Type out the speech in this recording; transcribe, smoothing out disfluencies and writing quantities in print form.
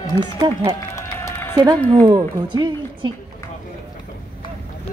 西川、背番号51。